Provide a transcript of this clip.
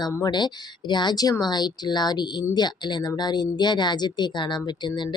നമ്മുടെ രാജ്യമായിട്ടുള്ള ഒരു ഇന്ത്യ അല്ലേ, നമ്മുടെ ആ ഒരു ഇന്ത്യ രാജ്യത്തെ കാണാൻ പറ്റുന്നുണ്ട്.